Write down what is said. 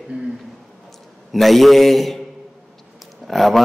Naye.